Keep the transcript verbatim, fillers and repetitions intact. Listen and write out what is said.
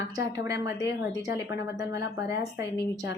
मागच्या आठवड्यामध्ये हळदीच्या लेपनाबद्दल मला बऱ्याच ताईंनी विचारलं.